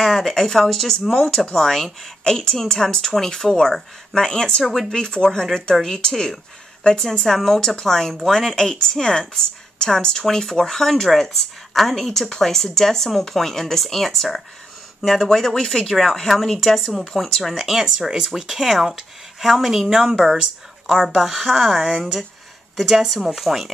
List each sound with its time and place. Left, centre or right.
0.0 s a woman's voice: centre